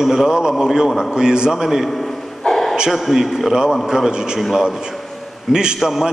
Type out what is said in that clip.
Generala Moriona, koji je za mene četnik ravan Karadžiću i Mladiću. Ništa manje.